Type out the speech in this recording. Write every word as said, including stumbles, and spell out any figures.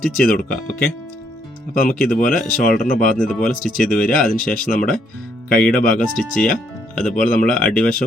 Stitch ചെയ്ത് കൊടുക്കുക. Okay, അപ്പോൾ നമുക്ക് ഇതുപോലെ ഷോൾഡറിന്റെ ഭാഗത്ത് നിന്ന് ഇതുപോലെ സ്റ്റിച്ച് ചെയ്ത് വരിക. അതിനുശേഷം നമ്മുടെ കൈയുടെ ഭാഗം സ്റ്റിച്ച് ചെയ്യുക. അതുപോലെ നമ്മൾ അടിവശം.